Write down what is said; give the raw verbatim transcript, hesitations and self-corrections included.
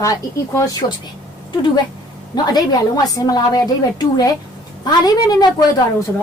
Equal should ပဲတူတူပဲနော်အဓိပ္ပာယ်ကလုံးဝ similar ပဲအဓိပ္ပာယ်တူတယ်ဘာလေးပဲနည်းနည်းကွဲသွားတော့ဆိုတော့။